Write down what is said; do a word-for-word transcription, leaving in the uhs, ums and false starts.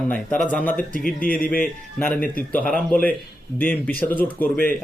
নাই। তারা জান্নাতের টিকিট দিয়ে দিবে, নারী নেতৃত্ব হারাম বলে বিএনপির সাথে জোট করবে।